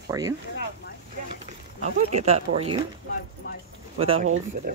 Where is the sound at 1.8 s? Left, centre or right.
Right.